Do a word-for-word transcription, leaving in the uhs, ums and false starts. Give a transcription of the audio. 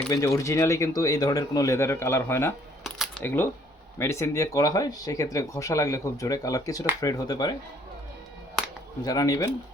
দেখবেন যে অরিজিনালি কিন্তু এই ধরনের কোনো লেদারের কালার হয় না, এগুলো মেডিসিন দিয়ে করা হয়। সেক্ষেত্রে ঘষা লাগলে খুব জোরে কালার কিছুটা ফেড হতে পারে। যারা নেবেন।